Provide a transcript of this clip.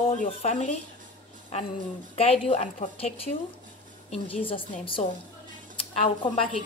All your family and guide you and protect you in Jesus' name. So I will come back again.